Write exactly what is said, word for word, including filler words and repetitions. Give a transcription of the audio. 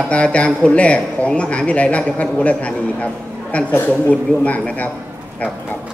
ตราจารย์คนแรกของมหาวิทยาลัยราชภัฏอุบลราชธานีครับท่านสะสมบุญเยอะมากนะครับครับครับ